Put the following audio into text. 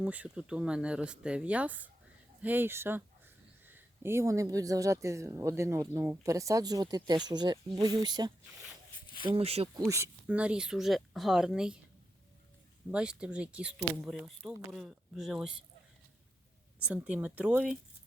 Тому що тут у мене росте в'яз, гейша. І вони будуть заважати один одному. Пересаджувати теж уже боюся, тому що кущ наріс уже гарний. Бачите, вже які стовбури. Ось стовбури вже ось сантиметрові.